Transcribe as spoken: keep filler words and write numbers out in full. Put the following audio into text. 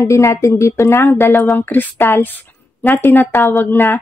Din natin dito ng dalawang crystals na tinatawag na.